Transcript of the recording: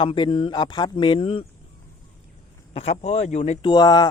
ทำเป็นอพาร์ตเมนต์ นะครับ เพราะอยู่ในตัว